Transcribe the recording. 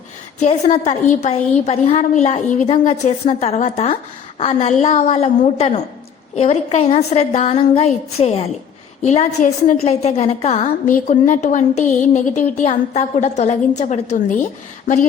చేసిన ఈ పరిహారం ఇలా ఈ విధంగా చేసిన తర్వాత ఆ నల్ల ఆవాల మూటను ఎవరికైనా సరే దానంగా ఇచ్చేయాలి. ఇలా చేసినట్లయితే గనక మీకున్నటువంటి నెగిటివిటీ అంతా కూడా తొలగించబడుతుంది. మరియు.